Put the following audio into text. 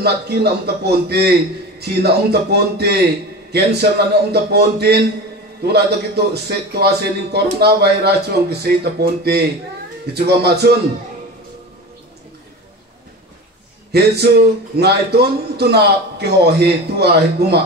Nat kina um taponte, thina um taponte, cancer na um tapontin, tulai toh kitoh se, tua sei ding coronavirus chu kisei taponte. Hichu gam a chun, hichu ngaitun tuna keiho hi tua hi uma.